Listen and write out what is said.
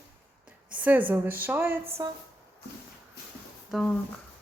Все залишається. Так.